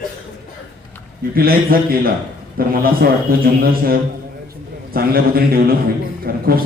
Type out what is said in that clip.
Utilise जर केला तर मला असं वाटतं जुन्नर शहर चांगल्या पद्धतीने डेव्हलप होईल, कारण खूप.